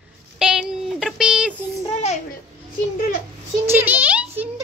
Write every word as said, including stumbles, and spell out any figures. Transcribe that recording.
Ten rupees. Cinderella ಇವಳು, ಸಿಂಡ್ರಲ. ಚಿನಿ.